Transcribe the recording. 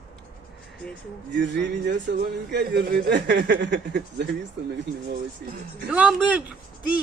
Держи меня, соломинка, держи, да? Зависла на меня волосине. Да, блядь, ты.